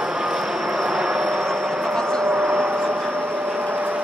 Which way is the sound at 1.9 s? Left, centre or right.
Centre.